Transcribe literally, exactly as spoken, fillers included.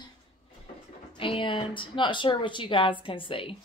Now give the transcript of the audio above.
And not sure what you guys can see.